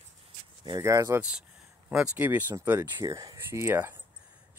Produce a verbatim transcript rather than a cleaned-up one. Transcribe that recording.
Here, guys, let's let's give you some footage here. She uh,